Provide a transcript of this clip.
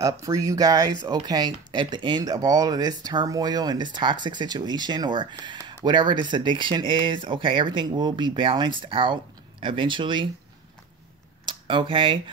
up for you guys, okay, at the end of all of this turmoil and this toxic situation or whatever this addiction is, okay? Everything will be balanced out eventually, okay?